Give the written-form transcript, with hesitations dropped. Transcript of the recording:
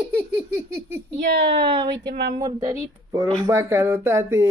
Ia, uite, m-am murdărit. Porumbaca lui tati.